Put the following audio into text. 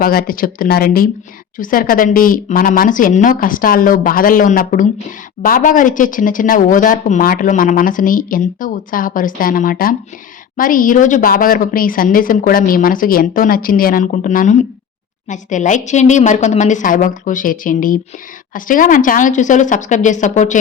బాబాగారు చెప్తున్నారండి. చూశారు కదండి, మన మనసు ఎన్నో కష్టాల్లో బాధల్లో ఉన్నప్పుడు బాబాగారు ఇచ్చే చిన్న చిన్న ఓదార్పు మాటలు మన మనసుని ఎంతో ఉత్సాహపరుస్తాయన్నమాట. మరి ఈరోజు బాబాగారు పంపిన ఈ సందేశం కూడా మీ మనసుకి ఎంతో నచ్చింది అని అనుకుంటున్నాను. నచ్చితే లైక్ చేయండి, మరికొంతమంది సాయి భక్తులకు షేర్ చేయండి. ఫస్ట్గా మన ఛానల్ చూసేవాళ్ళు సబ్స్క్రైబ్ చేసి సపోర్ట్ చేయండి.